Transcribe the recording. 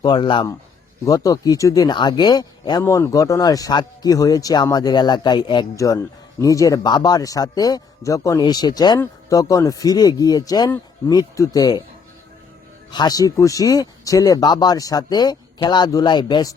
করলাম। গত কিছুদিন আগে এমন ঘটনার সাক্ষী হয়েছে আমাদের এলাকায় একজন। নিজের বাবার সাথে যখন এসেছেন তখন ফিরে গিয়েছেন মৃত্যুতে। হাসি খুশি ছেলে বাবার সাথে খেলাধুলায় ব্যস্ত।